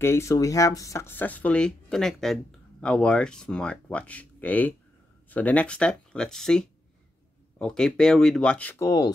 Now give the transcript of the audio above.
Okay, so we have successfully connected our smartwatch. Okay, so the next step, let's see. Okay, pair with Watchcall.